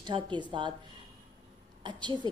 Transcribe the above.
के साथ अच्छे से।